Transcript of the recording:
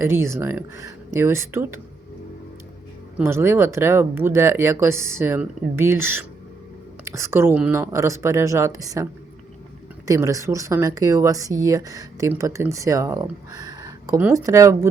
Різною. І ось тут, можливо, треба буде якось більш скромно розпоряджатися тим ресурсом, який у вас є, тим потенціалом. Комусь треба буде.